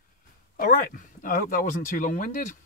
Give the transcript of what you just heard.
All right, I hope that wasn't too long-winded.